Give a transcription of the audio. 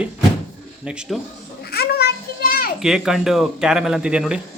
Next cake and caramel ಅಂತಿದೆ ನೋಡಿ.